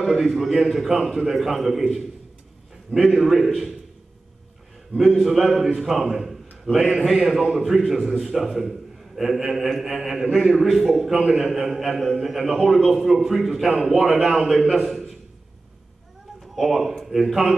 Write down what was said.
Celebrities began to come to their congregation. Many rich, many celebrities coming, laying hands on the preachers and stuff, and the many rich folk coming, and the Holy Ghost filled preachers kind of water down their message. Or in congregation.